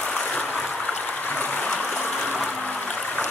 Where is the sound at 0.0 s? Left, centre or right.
Left.